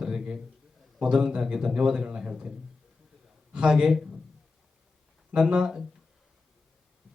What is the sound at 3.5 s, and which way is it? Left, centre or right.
Speech, centre.